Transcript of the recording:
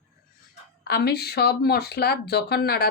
আমি সব মশলা যখন নাড়া